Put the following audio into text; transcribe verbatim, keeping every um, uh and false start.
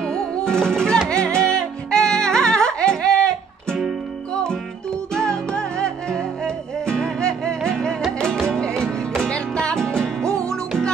Cumple con tu deber. Libertad tú nunca.